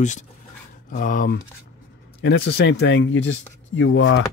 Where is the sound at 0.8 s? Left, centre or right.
Left.